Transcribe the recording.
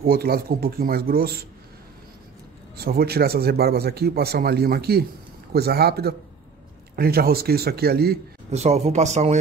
O outro lado ficou um pouquinho mais grosso. Só vou tirar essas rebarbas aqui, passar uma lima aqui, coisa rápida. A gente arrosquei isso aqui ali. Pessoal, eu vou passar um